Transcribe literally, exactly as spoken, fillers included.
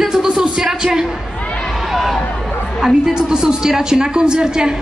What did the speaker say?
Víte, co to jsou stěrače? A víte, co to jsou stěrače na koncertě?